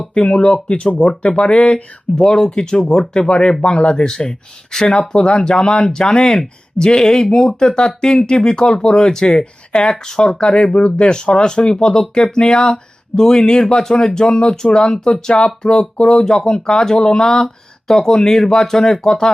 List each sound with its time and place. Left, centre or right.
0.3 s speech: left
2.1 s speech: left
15.3 s speech: left
15.6 s speech: left